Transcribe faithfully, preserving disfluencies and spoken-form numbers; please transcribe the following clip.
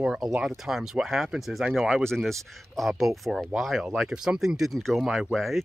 Or a lot of times what happens is, I know I was in this uh, boat for a while, like if something didn't go my way,